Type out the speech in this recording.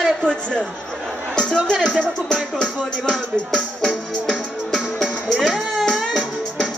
Kujja twongerezeko ku microphone bambi. Yeah.